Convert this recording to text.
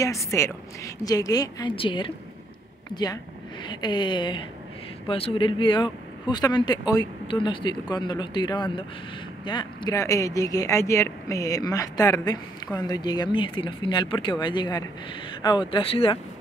Cero. Llegué ayer, ya. Voy a subir el video justamente hoy cuando lo estoy grabando. Ya llegué ayer más tarde, cuando llegué a mi destino final, porque voy a llegar a otra ciudad.